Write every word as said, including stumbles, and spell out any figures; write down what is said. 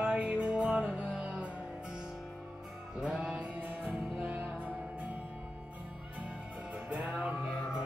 Are you one of us? Flying blind. 'Cause we're down here.